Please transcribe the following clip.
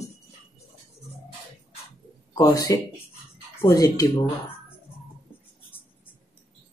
Cosec positive होगा।